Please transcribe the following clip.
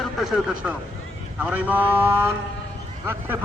উদ্দেশ্য আমরা ইমন।